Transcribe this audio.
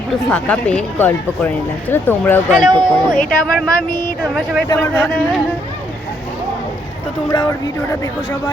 একটু ফাঁকা পেয়ে গল্প করে নিলাম। চলো তোমরাও গল্প করো। এটা আমার মামি, তোমরা সবাই পরিচয়। তো তোমরা ওর ভিডিওটা দেখো সবাই।